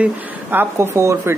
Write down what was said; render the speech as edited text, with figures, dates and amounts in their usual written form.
आपको 4 फीट।